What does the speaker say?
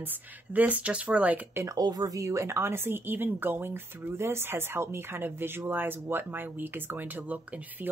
This just for like an overview, and honestly, even going through this has helped me kind of visualize what my week is going to look and feel.